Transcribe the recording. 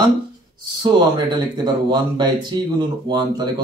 So আমরা এটা লিখতে পারবো 1/3 গুণন 1, তাহলে।